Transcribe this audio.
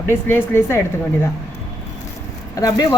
அப்படியே ஸ்லேஸ் ஸ்லேஸாக எடுத்துக்க வேண்டியதான். அது அப்படியே.